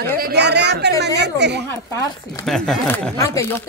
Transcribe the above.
Diarrea permanente. No hartarse. Aunque yo